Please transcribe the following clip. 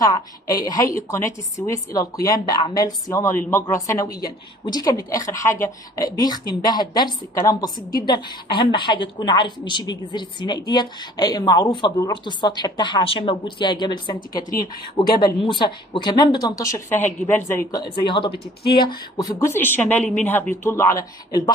هيئة قناة السويس إلى القيام بأعمال صيانة للمجرى سنويا. ودي كانت آخر حاجة بيختم بها الدرس. الكلام بسيط جدا، أهم حاجة تكون عارف إن شبه جزيرة سيناء ديت معروفة بوعورة السطح بتاعها عشان موجود فيها جبل سانت كاترين وجبل موسى، وكمان بتنتشر فيها الجبال زي هضبة التيا، وفي الجزء الشمالي منها بيطل على البحر.